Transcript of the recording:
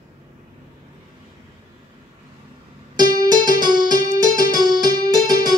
(no speech)